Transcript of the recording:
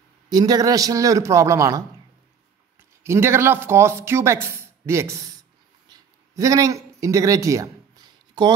ഇൻ്റഗ്രേഷനിലെ ഒരു പ്രോബ്ലമാണ് integral of cos cube x dx. ഇതെങ്ങനെ ഇൻ്റഗ്രേറ്റ് ചെയ്യാം?